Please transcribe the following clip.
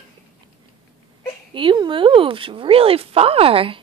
You moved really far.